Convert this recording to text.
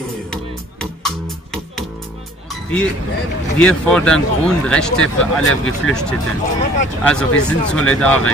Wir fordern Grundrechte für alle Geflüchteten. Also wir sind solidarisch.